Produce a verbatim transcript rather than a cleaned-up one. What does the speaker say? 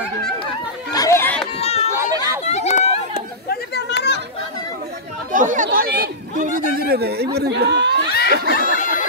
तो भी जंजीर रे एक बार।